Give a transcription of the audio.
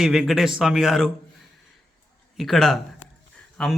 వెంకటేశ్వర స్వామి గారు ఇక్కడ.